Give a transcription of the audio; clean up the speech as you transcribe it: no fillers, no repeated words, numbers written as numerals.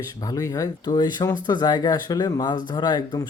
বেশ ভালোই হয়। তো এই সমস্ত জায়গায় আসলে মাছ ধরা একদম।